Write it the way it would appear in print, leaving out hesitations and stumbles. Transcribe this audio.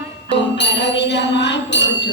பலவிதமாய்.